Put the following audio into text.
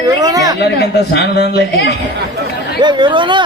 ಎಲ್ಲರಿಗಿಂತ ಸಣ್ಣದ ಅನ್ಲಕ್ಕಿ.